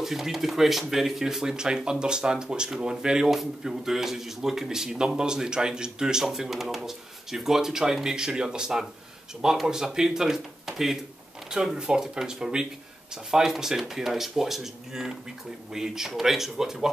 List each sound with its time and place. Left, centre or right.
0.0 s speech: centre